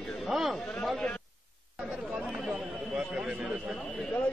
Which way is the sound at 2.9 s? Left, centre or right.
Right.